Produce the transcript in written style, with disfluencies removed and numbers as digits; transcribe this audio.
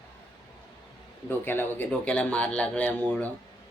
डोक्याला वगैरे, डोक्याला मार लागल्यामुळं.